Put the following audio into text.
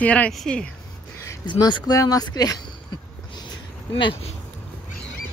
России. Из Москвы о Москве. Değil mi?